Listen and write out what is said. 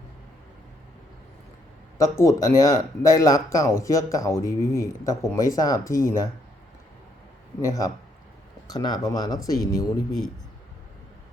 ตะกรุดอันเนี้ยได้รักเก่าเชือกเก่าดีพี่แต่ผมไม่ทราบที่นะ เนี่ยครับ ขนาดประมาณสัก4 นิ้วดิพี่